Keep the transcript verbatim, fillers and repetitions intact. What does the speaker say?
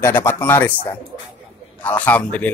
Udah dapat penglaris kan? Alhamdulillah.